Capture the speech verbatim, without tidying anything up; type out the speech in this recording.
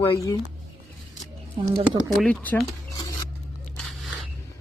આવી ગઈ. અંદર તો પોલીસ છે.